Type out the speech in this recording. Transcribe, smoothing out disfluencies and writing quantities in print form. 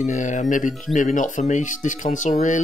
Maybe not for me, this console really.